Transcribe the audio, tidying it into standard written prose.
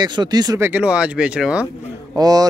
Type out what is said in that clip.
130 रुपये किलो आज बेच रहे हो। हाँ? और।